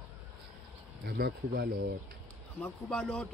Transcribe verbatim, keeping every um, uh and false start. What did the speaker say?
Amakhuba lodwa. Amakhuba lodwa.